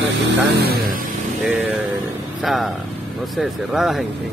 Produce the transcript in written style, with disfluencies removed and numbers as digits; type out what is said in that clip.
Que están, o sea, no sé, cerradas en